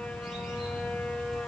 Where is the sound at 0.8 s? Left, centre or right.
Left.